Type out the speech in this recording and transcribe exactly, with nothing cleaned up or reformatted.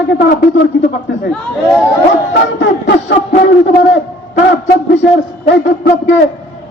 তারা বিতর্কিত করতেছে। অত্যন্ত উদ্দেশ্য প্রণোদিত ভাবে তারা চব্বিশের এই বিপ্লবকে।